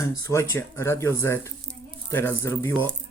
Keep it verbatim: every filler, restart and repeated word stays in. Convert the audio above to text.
Słuchajcie, Radio Z teraz zrobiło.